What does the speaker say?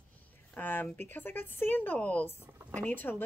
Because I got sandals. I need to